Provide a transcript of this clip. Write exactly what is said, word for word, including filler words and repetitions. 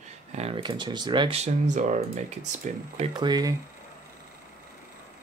And we can change directions or make it spin quickly.